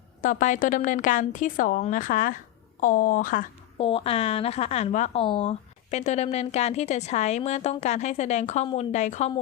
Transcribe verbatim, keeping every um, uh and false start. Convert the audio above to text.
ต่อไปตัวดำเนินการที่ สอง นะคะ or ค่ะ or นะคะ อ่านว่า or เป็นตัวดำเนินการที่จะใช้เมื่อต้องการให้แสดงข้อมูลใดข้อมูล